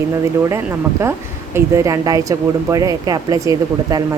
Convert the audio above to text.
ചെയ്യുന്നതിലൂടെ നമുക്ക് ഇത് 2 ആഴ്ച കൂടുമ്പോഴൊക്കെ അപ്ലൈ ചെയ്ത് കൊടുത്താൽ മതി.